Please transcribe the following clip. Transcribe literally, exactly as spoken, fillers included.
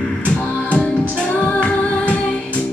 Aren't I?